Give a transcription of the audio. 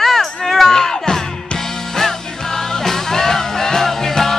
Help me, Rhonda. Help me, Rhonda. Help, help me, Rhonda.